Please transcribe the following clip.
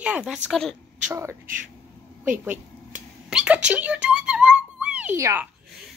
Yeah, that's got to charge. Wait, wait. Pikachu, you're doing the wrong way!